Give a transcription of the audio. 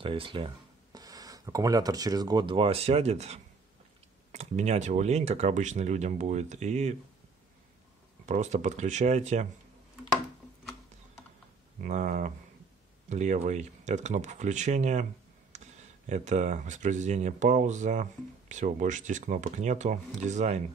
Если аккумулятор через год-два сядет, менять его лень, как обычно людям будет, и просто подключаете на левый. Это кнопка включения, это воспроизведение, пауза. Все, больше здесь кнопок нету. Дизайн.